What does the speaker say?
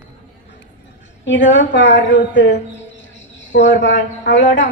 இதோ பார் ரூத்து. ஓர்பாள் அவளோட.